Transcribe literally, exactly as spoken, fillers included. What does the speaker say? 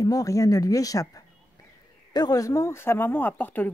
Rien ne lui échappe. Heureusement, sa maman apporte le